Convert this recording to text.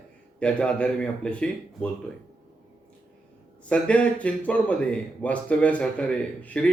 त्याच्या आधारे मी आपल्याशी बोलतोय. सध्या चिंचवडमध्ये वास्तव्यास असणारे श्री.